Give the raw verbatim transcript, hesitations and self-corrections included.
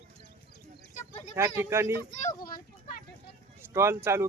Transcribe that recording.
ह्या ठिकाणी स्टॉल चालू.